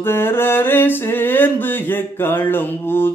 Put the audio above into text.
சோதரரே சேர்ந்து எக்காலம்.